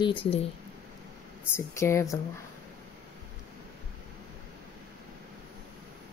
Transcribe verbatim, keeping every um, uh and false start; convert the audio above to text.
Completely together.